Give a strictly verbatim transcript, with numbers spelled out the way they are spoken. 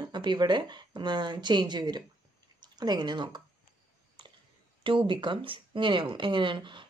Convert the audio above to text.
അപ്പോൾ ഇവിടെ ചേഞ്ച് വരും. അതെങ്ങനെയാണ് നോക്കാം. To becomes ഇങ്ങനെയാവും. എങ്ങനെയാണ്?